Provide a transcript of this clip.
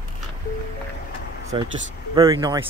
So just very nice.